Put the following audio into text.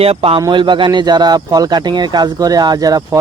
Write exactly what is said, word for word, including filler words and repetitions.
Palm oil বাগানে যারা ফল cutting এর কাজ করে আর যারা ফল।